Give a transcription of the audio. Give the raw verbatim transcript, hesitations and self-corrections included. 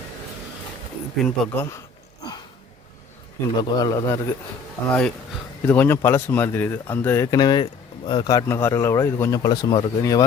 பின்பக்கம் பின்பக்கம் நல்லா தான் இருக்குது. ஆனால் இது கொஞ்சம் பழசு மாதிரி தெரியுது. அந்த ஏற்கனவே அஹ், காட்டின கார்களை விட இது கொஞ்சம் பழசு மாதிரி இருக்குது. நீங்கள்.